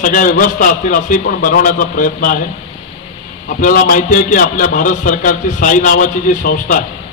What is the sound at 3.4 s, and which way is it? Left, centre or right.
A man's voice, left.